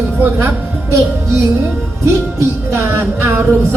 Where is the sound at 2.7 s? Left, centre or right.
Right.